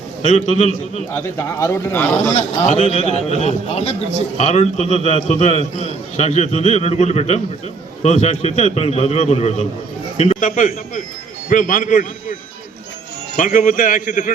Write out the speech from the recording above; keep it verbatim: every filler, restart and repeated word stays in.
అవి కూడా తొందరలో. అదే దా- ఆ రోడ్లోనే. అదే అదే అదే ఆ రోడ్డు తొందర తొందరగా శాంక్షన్ అవుతుంది. రెండు కోట్లు పెట్టాం. తొందర శాంక్షన్ అయితే అది పని- అది కూడా మొదలు పెడతాం. ఇంట్లో తప్పది. ఇప్పుడు మానుకోండి, మానుకోకపోతే యాక్షన్ డిఫరెంట్.